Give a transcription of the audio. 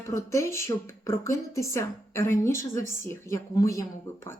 Про те, щоб прокинутися раніше за всіх, як в моєму випадку.